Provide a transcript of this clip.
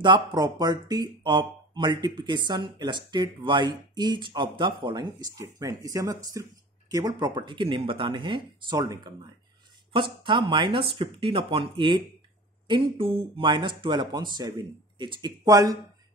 The property of multiplication illustrate by each of the following statement. इसे हमें सिर्फ केवल प्रॉपर्टी के नेम बताने हैं, सॉल्व नहीं करना है। फर्स्ट था -15/8 into -12/7 is equal.